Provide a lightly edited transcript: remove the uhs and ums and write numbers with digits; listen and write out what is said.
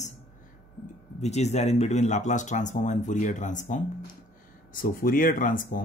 Which is there in between Laplace transform and Fourier transform. So Fourier transform.